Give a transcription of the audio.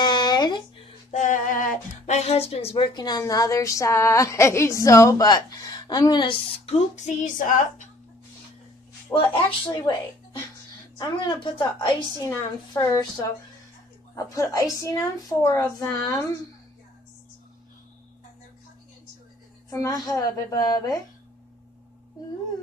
But my husband's working on the other side, so, but I'm going to scoop these up. Well, actually, wait. I'm going to put the icing on first, so I'll put icing on 4 of them for my hubby bubby. Ooh.